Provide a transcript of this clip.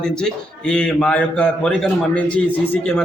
ఈ మా యొక్క కోరికను మన్నించి సీసీ కెమెరా.